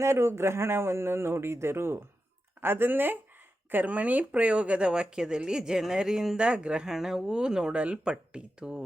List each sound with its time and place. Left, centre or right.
0.0 s a man's voice: right; by 8.8 s centre